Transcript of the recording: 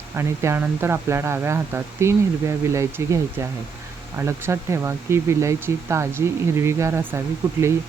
आणि त्यानंतर आपल्या डाव्या हातात 3 हिरव्या विलायची घ्यायच्या आहेत. लक्षात ठेवा की विलायची ताजी हिरवीगार असावी, कुठलीही.